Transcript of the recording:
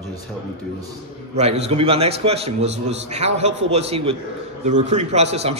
Just helped me through this. Right. It was going to be my next question was how helpful was he with the recruiting process? I'm